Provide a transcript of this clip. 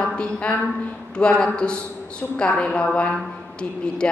Pelatihan 200 sukarelawan di bidang.